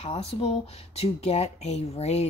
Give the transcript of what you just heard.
Possible to get a raise.